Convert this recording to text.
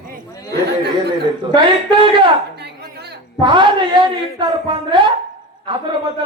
ಏನ್ ಏನ್ ಏನ್? ದೈತ್ಯಗ ಪಾದ ಏನ್ ಇಟ್ಟಾರಪ್ಪ ಅಂದ್ರೆ ಅದರ ಬದಲ.